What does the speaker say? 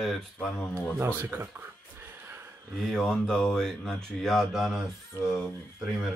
Je stvarno nula Zna se kvaliteta. kako. I onda, ovaj, znači, ja danas, primer,